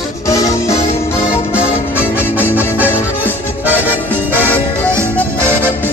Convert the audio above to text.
(no speech)